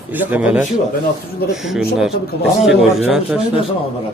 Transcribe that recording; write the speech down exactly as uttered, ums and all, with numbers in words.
İşlemeler. Ben altı yüz yıllara kurmuş Şunlar eski orijinal taşlar.